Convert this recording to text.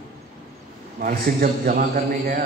Marksheet जब जमा करने गया।